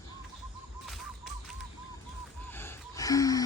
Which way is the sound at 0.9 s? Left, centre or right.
Centre.